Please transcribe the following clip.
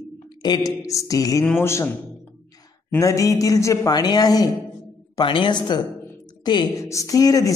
Yet still in motion. नदीतील जे पाणी आहे, पाणी असतं, ते स्थिर.